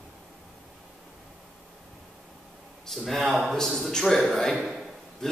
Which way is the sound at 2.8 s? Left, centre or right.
Centre.